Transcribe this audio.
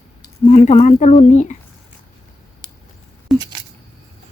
มันกับมันตะรุ่นนี้